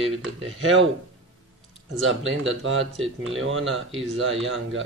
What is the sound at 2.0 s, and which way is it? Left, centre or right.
Speech, right.